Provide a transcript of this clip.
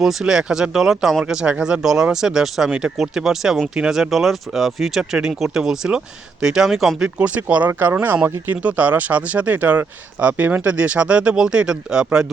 বলছিল $1000, তো আমার কাছে $1000 আছে, দ্যাটস আমি এটা করতে পারছি। এবং $3000 ফিউচার ট্রেডিং করতে বলছিল, তো এটা আমি কমপ্লিট করছি। করার কারণে আমাকে কিন্তু তারা সাথে সাথে এটার পেমেন্টটা দিয়ে, সাথে সাথে বলতে এটা প্রায়